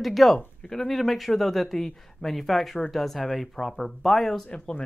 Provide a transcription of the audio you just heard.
To go. You're going to need to make sure though that the manufacturer does have a proper BIOS implemented.